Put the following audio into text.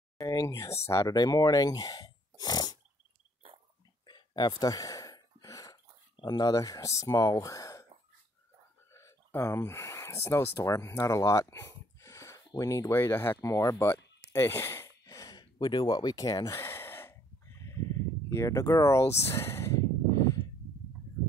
Saturday morning after another small snowstorm. Not a lot. We need way the heck more, but hey, we do what we can. Here are the girls.